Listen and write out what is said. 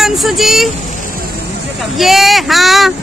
अंशु जी, ये हाँ।